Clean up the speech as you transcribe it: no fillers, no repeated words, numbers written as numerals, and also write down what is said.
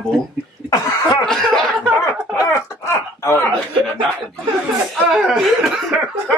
Hawa ni akina nani?